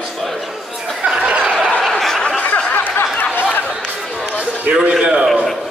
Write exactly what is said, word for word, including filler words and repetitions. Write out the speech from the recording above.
Here we go.